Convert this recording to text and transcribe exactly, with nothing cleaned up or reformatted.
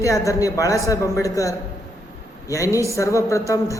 आदरणीय बाळासाहेब आंबेडकर यांनी सर्वप्रथम.